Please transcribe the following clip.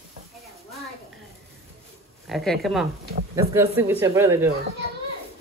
Okay, come on. Let's go see what your brother doing.